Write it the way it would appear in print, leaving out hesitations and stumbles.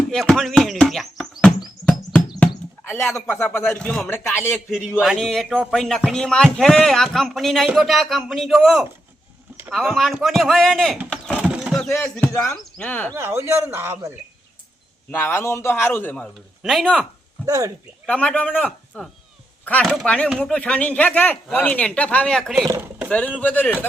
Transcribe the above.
120 રૂપિયા. અલ્યા, આ તો 50-50 રૂપિયામાં હમણાં કાલે એક ફેરી અને એ તો પછી નકની માન છે. આ કંપની નહીં જોતા, આ કંપની જોવો. આવો માન કોની હોય એને? કંપની તો છે શ્રીરામ. હા. તમે આવો લ્યો ના ભલે. નાવાનું આમ તો સારું છે મારું બેટું. નહીં નો. 10 રૂપિયા. ટમાટો ખાસું પાણી મોટું છાણી છે કે કોની નેંટા ફાવે અખરી. શરીર ઉપર તો રેડતા.